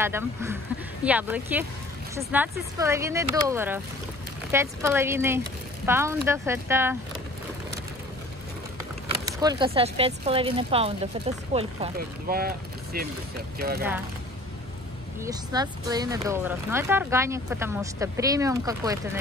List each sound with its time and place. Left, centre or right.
0.0 s speech: centre
9.1 s speech: centre; by 13.8 s right
15.2 s speech: centre